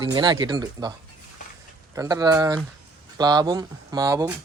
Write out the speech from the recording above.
ഇങ്ങനെ ആക്കിയിട്ടുണ്ട്. ഇതാ പ്ലാവും മാവും.